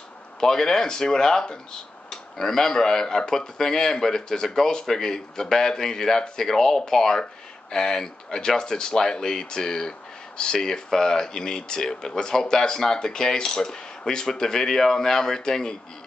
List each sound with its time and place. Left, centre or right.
0.4 s speech: centre